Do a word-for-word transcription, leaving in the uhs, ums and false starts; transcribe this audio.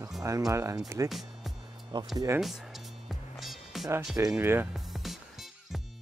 Noch einmal ein Blick auf die Enns. Da stehen wir.